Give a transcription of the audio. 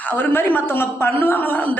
அவர் மாதிரி மற்றவங்க பண்ணுவாங்களான்ற.